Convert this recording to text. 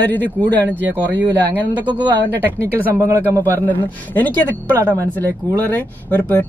രീതി കൂടുകയാണ് ചെയ്യുക, കുറയൂല. അങ്ങനെ എന്തൊക്കെ അവന്റെ ടെക്നിക്കൽ സംഭവങ്ങളൊക്കെ നമ്മൾ പറഞ്ഞിരുന്നു. എനിക്കത് ഇപ്പോഴാട്ടോ മനസ്സിലായി. കൂളർ ഒരു